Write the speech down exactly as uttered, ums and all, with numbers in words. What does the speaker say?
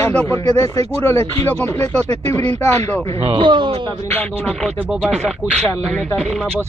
Porque de seguro el estilo completo te estoy brindando. Vos me estás brindando una cote, vos vas a escucharla. En esta rima vos.